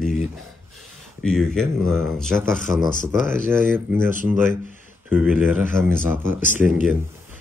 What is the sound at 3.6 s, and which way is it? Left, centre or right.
Speech, centre.